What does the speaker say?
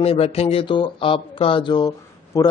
बैठेंगे तो आपका जो पूरा